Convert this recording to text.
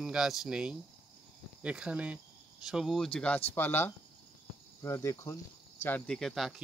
গাছ নেই, এখানে সবুজ গাছপালা। আপনারা দেখুন চারদিকে তাকিয়ে।